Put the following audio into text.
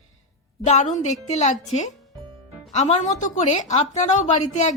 দারুণ দেখতে লাগছে। আমার মতো করে আপনারাও বাড়িতে।